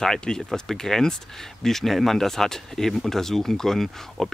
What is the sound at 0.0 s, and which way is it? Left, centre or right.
Speech, centre.